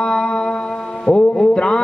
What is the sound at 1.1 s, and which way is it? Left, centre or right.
Speech, left.